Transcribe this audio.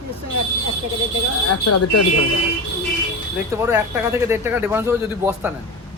1 টাকা 1.5 টাকা। 1 টাকা 1.5 টাকা ডিফারেন্স দেখতে পারো, 1 টাকা থেকে 1.5 টাকা ডিফারেন্স হবে যদি বস্তা নেন।